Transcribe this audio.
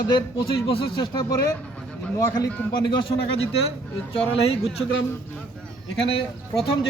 আমাদের 25 বছর চেষ্টার পরে নোয়াখালী কোম্পানিগঞ্জ সোনাগাজীতে চরএলাহী গুচ্ছগ্রাম এখানে প্রথম যে